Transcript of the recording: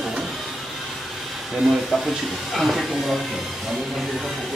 뱀을 닦으시고 상체 동그랗게 남은 상태에서.